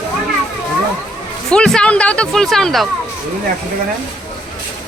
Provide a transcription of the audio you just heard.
Full sound দাও তো, full sound দাও। 100 টাকা নেন।